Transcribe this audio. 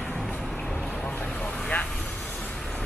Dạ.